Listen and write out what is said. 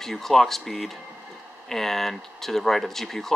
clock speed, and to the right of the GPU